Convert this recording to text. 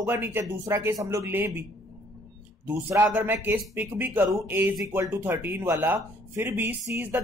होगा नहीं, चाहे दूसरा केस हम लोग लें भी। दूसरा अगर मैं केस पिक भी करूं a is equal to 13 वाला, फिर भी c is the